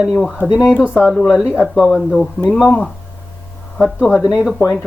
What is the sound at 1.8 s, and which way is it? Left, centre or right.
Speech, centre.